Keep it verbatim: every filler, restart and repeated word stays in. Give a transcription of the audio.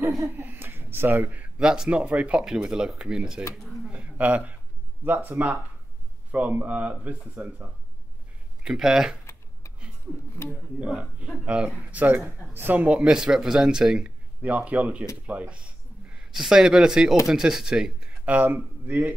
So that's not very popular with the local community. Uh, that's a map from uh, the visitor centre. Compare. Yeah. Uh, so somewhat misrepresenting the archaeology of the place. Sustainability, authenticity. Um, the